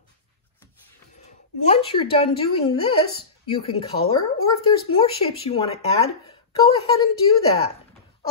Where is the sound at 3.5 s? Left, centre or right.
Centre.